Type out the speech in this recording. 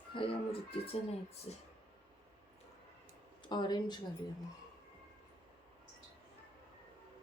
हा या मूर्तीचा नाहीच आहे. ऑरेंज घालूया मग.